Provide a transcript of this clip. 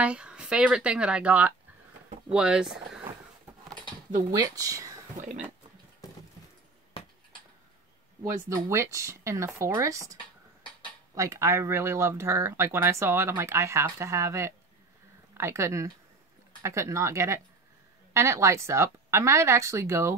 My favorite thing that I got was the witch. Wait a minute. Was the witch in the forest. Like, I really loved her. Like, when I saw it, I'm like, I have to have it. I couldn't not get it. And it lights up. I might actually go.